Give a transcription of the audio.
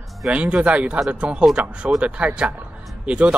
原因就在于它的中后掌收的太窄了，也就导。